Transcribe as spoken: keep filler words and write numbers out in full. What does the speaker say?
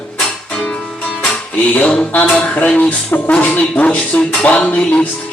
І ён анахраніст, у кожнай бочцы банны ліст.